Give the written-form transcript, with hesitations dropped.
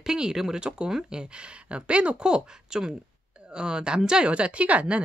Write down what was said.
팽이 이름으로 조금 빼놓고 좀 남자 여자 티가 안 나는.